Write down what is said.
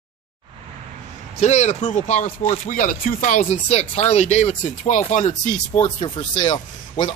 Today at Approval Powersports, we got a 2006 Harley-Davidson 1200C Sportster for sale with